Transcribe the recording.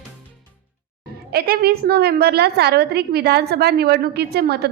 येत्या 20 नोव्हेंबरला सार्वत्रिक विधानसभा निवडणुकीचे मतदान.